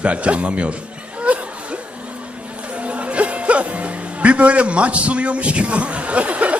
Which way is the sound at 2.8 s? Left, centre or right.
Right.